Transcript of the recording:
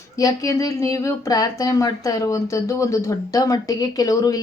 ಯಾಕೆಂದರೆ ಇಲ್ಲಿ ನೀವು ಪ್ರಾರ್ಥನೆ ಮಾಡ್ತಾ ಇರುವಂಥದ್ದು ಒಂದು ದೊಡ್ಡ ಮಟ್ಟಿಗೆ ಕೆಲವರು.